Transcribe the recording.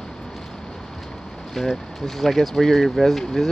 But this is, I guess, where your visitors.